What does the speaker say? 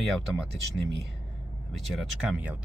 I automatycznymi wycieraczkami.